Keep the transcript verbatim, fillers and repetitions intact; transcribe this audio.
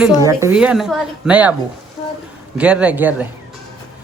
લેટવી હે ને, નહીં આબુ, ઘેર રે, ઘેર રે.